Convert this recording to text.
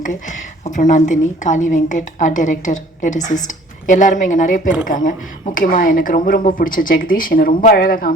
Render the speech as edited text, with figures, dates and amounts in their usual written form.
அப்புறம் நந்தினி, காளி Venkat, art director, lyricist, எல்லாருமே இங்கே நிறைய பேர் இருக்காங்க. முக்கியமாக எனக்கு ரொம்ப ரொம்ப பிடிச்ச ஜெகதீஷ் என்னை ரொம்ப அழகாக.